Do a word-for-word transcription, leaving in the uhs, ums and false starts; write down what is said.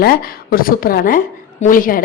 ஒரு சூப்பரான மூலிகை.